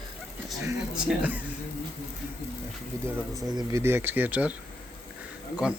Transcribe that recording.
Video করতেছে, এই যে ভিডিও ক্রিয়েটর।